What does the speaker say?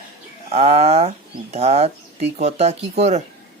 আধ্যাত্মিকতা কি করে?